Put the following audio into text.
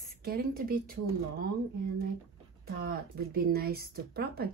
It's getting to be too long, and I thought it would be nice to propagate.